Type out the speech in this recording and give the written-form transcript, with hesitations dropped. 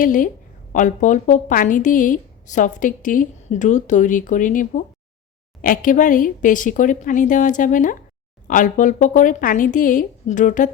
গেলে অল্প অল্প পানি দিয়েই সফট একটি ডো তৈরি করে নেব। একেবারেই বেশি করে পানি দেওয়া যাবে না, অল্প অল্প করে পানি দিয়েই ডোটা।